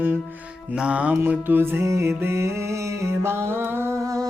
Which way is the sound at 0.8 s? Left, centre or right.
Centre.